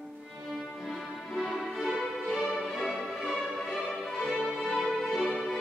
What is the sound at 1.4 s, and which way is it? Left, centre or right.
Music, centre.